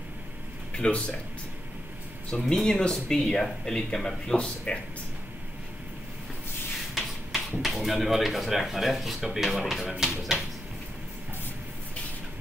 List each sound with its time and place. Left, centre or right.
0.7 s speech: centre
2.5 s speech: centre
7.0 s speech: centre